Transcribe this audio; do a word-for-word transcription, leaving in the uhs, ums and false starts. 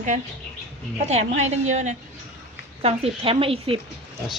กันเขาแถมมาให้ตั้งเยอะนะ สั่งสิบแถมมาอีกสิบ That's